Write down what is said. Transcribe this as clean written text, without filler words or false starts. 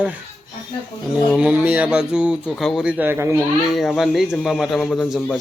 અને મમ્મી આ બાજુ ચોખા ઓરી જાય, કારણ કે મમ્મી આવા નહીં જમવા માટે, અમે બધાને જમવા.